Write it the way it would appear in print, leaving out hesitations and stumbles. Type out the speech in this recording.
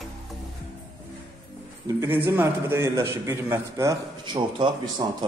Birinci mərtəbədə yerləşir bir mətbəx, iki otaq, bir sanitar.